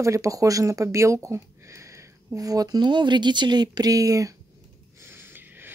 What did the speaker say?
Похоже на побелку. Вот, но вредителей при